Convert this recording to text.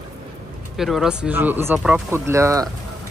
Первый раз вижу заправку для